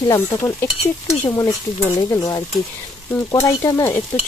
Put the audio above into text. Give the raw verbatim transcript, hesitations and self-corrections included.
তখন একটু একটু যেমন একটু জ্বলে গেল আর কি। কড়াইটা না একটু।